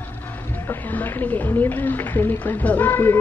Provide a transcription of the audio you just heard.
Okay, I'm not going to get any of them because they make my butt look weird.